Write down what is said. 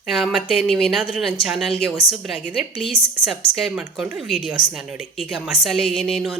ಮತ್ತು ನೀವೇನಾದರೂ ನನ್ನ ಚಾನಲ್ಗೆ ಹೊಸಬ್ರಾಗಿದ್ದರೆ ಪ್ಲೀಸ್ ಸಬ್ಸ್ಕ್ರೈಬ್ ಮಾಡಿಕೊಂಡು ವೀಡಿಯೋಸ್ನ ನೋಡಿ. ಈಗ ಮಸಾಲೆ ಏನೇನು.